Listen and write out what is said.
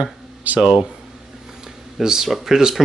So this is pretty